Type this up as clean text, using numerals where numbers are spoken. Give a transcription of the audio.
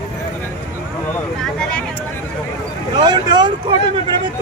Down down కూటమి ప్రభుత్వం.